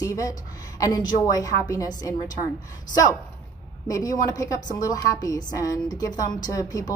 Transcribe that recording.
It and enjoy happiness in return. So maybe you want to pick up some little happies and give them to people.